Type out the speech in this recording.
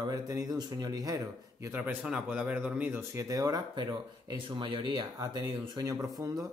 Haber tenido un sueño ligero, y otra persona puede haber dormido 7 horas, pero en su mayoría ha tenido un sueño profundo.